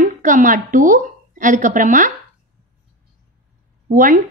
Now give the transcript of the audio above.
1, 2, அதுக்கப்புறமா 1.